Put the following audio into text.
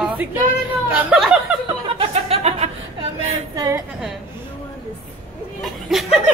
No, no, no. I say, uh-uh.